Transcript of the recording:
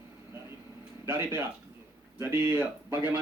Dari Perak. Jadi bagaimana?